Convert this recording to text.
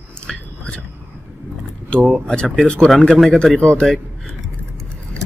अच्छा, तो अच्छा फिर उसको रन करने का तरीका होता है।